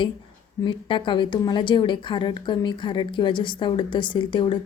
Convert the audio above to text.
मीठ टाकावे. तुम्हाला जेवढे खारट, कमी खारट किंवा जास्त आवडत असेल तेवढं.